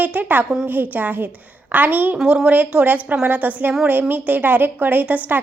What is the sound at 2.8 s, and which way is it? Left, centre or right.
A woman's voice, right.